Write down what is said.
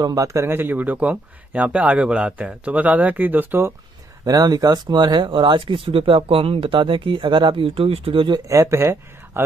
हम बात करेंगे। चलिए वीडियो को हम यहाँ पे आगे बढ़ाते हैं। तो बता दें कि दोस्तों मेरा नाम विकास कुमार है और आज की इस वीडियो पे आपको हम बता दें कि अगर आप यूट्यूब स्टूडियो जो ऐप है,